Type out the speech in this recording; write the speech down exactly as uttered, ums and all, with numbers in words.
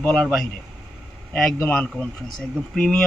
বলার বাহিরে, একদম আনকমন ফ্রেন্ডস, একদম প্রিমিয়াম।